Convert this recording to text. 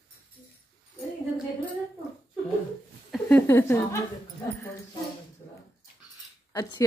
इधर देख रहे हो। सामने देखा ना, थोड़ी सामने दिख रहा। अच्छी।